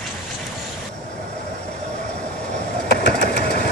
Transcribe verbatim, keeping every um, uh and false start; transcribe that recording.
(no speech)